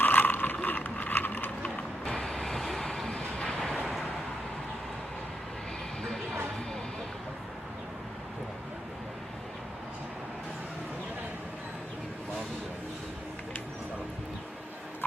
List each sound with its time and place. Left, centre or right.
0.0 s ratchet: left
0.6 s a sound: left
2.0 s vehicle: centre